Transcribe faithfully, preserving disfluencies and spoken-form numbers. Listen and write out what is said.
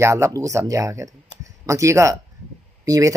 ญาณรับรู้สัญญาแค่นั้นบางทีก็ มีเวท